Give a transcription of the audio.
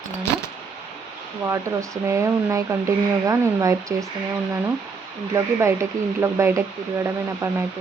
Water వస్తూనే ఉన్నాయి కంటిన్యూగా. నేను వైప్ చేస్తూనే ఉన్నాను. ఇంట్లోకి బయటకి, ఇంట్లోకి బయటకి తిరగడమే నా పని అయిపోయింది.